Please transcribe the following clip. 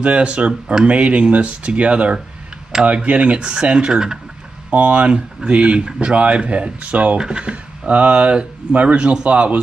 This or mating this together, getting it centered on the drive head. So my original thought was